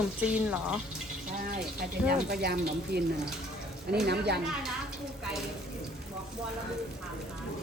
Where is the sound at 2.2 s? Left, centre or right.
Right.